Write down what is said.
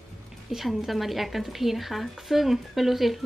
ดิฉันจะมา react กันสักทีนะคะ ซึ่งไม่รู้สิ